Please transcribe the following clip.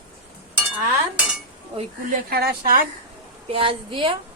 আর ওই কুলেখাড়া শাক পেঁয়াজ দিয়ে।